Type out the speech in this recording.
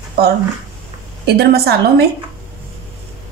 और इधर मसालों में।